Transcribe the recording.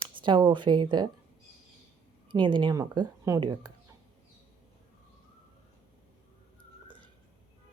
Stove off ചെയ്ത് ഇനി ഇതിനെ നമുക്ക് മൂടി വെക്കാം.